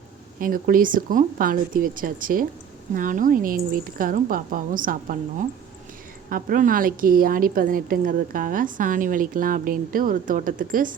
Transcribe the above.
எங்கள் குளிசுக்கும் பால் ஊற்றி வச்சாச்சு. நானும் இனி எங்கள் வீட்டுக்காரும் பாப்பாவும் சாப்பிட்ணும். அப்புறம் நாளைக்கு ஆடி 18ங்கிறதுக்காக சாணி வலிக்கலாம் அப்படின்ட்டு ஒரு தோட்டத்துக்கு.